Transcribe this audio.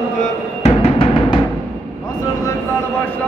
Hazırlıklar başladı.